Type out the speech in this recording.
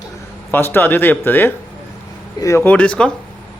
First Advitha చెప్తుంది. ఇది ఒక్కొక్కటి తీసుకో.